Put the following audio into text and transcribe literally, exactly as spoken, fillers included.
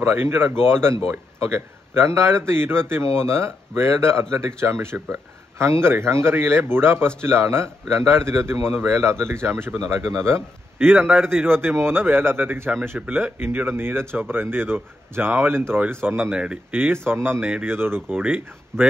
ഇന്ത്യയുടെ golden boy. Okay, രണ്ടായിരത്തി ഇരുപത്തി മൂന്ന് world athletic championship Hungary ഹംഗറിയിലെ ബുഡാപെസ്റ്റിലാണ് രണ്ടായിരത്തി ഇരുപത്തി മൂന്ന് world athletic championship നടക്കുന്നത്. ഈ രണ്ടായിരത്തി ഇരുപത്തി മൂന്ന് വേൾഡ് അത്ലറ്റിക് ചാമ്പ്യൻഷിപ്പിൽ ഇന്ത്യയുടെ നീരജ് ചോപ്ര എന്ത് ചെയ്തു? ജാവലിൻ ത്രോയിൽ സ്വർണം നേടി. ഈ സ്വർണം നേടിയതോടുകൂടി.